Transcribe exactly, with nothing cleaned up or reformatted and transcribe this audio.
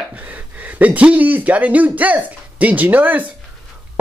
The T V's got a new disc! Did you notice?